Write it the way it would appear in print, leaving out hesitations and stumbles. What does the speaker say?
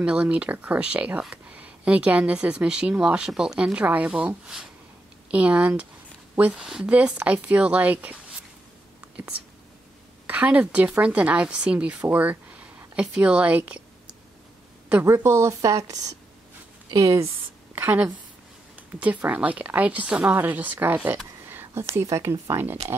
Millimeter crochet hook. And again, this is machine washable and dryable. And with this, I feel like it's kind of different than I've seen before. I feel like the ripple effect is kind of different. Like, I just don't know how to describe it. Let's see if I can find an